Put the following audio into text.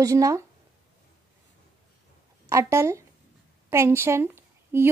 Yojana, Atal pension.